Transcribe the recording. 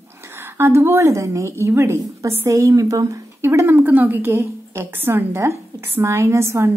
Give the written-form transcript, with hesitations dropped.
അതുപോലെ തന്നെ ഇവിടെ ഇപ്പൊ സെയിം, ഇപ്പം ഇവിടെ നമുക്ക് നോക്കിക്കേ, എക്സ് ഉണ്ട്, എക്സ് മൈനസ് 1.